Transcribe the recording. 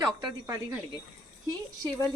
Doctor Deepali घडगे. He.